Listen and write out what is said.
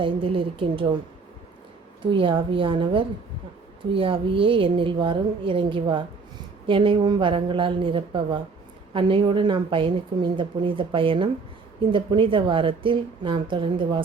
5இல் இருக்கின்றோம். தூய ஆவியானவர், தூய ஆவியே என்னில் வாரும், இறங்கி வா, என்னை உம் வரங்களால் நிரப்பவா. அன்னையோடு நாம் பயணிக்கும் இந்த புனித பயணம், இந்த புனித வாரத்தில் நாம் தொடர்ந்து.